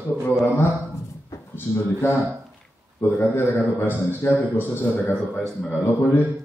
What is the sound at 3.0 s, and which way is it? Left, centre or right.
A man's voice, left.